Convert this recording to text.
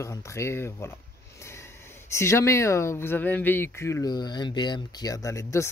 Rentrer, voilà. Si jamais vous avez un véhicule, un BM qui a dans les 200